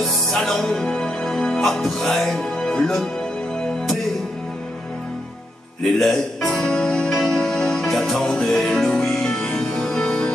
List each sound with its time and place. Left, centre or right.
0.3 s music: centre
5.9 s music: centre